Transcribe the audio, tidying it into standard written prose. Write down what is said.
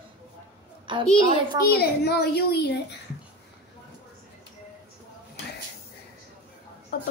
Eat it, eat it. No, you eat it.